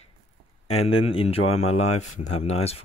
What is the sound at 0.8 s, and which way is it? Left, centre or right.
Speech, left.